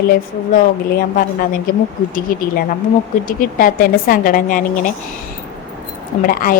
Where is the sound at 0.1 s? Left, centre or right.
Left.